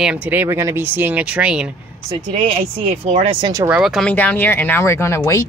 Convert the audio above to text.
Today we're going to be seeing a train. So today I see a Florida Centrail coming down here, and now we're going to wait.